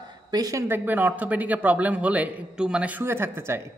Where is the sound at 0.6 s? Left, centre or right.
Right.